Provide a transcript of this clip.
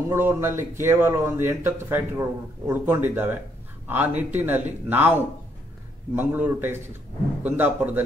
ಮಂಗಳೂರಿನಲ್ಲಿ ಕೇವಲ ಒಂದು 8-10 ಫ್ಯಾಕ್ಟ್ರಿಗಳು ಉಳ್ಕೊಂಡಿದ್ದಾವೆ. ಆ ನಿಟ್ಟಿನಲ್ಲಿ ನಾವು ಮಂಗಳೂರು ಟೈಲ್ಸ್ ಕುಂದಾಪುರದಲ್ಲಿ.